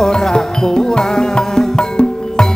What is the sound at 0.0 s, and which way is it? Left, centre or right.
Music, centre.